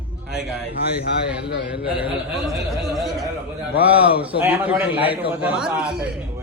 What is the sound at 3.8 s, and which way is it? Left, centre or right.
A man's voice, centre.